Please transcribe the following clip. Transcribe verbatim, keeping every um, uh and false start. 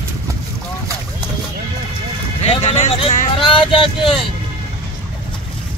Ganesh Maharaja.